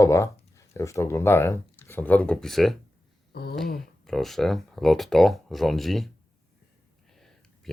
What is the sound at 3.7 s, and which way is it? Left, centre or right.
Speech, centre.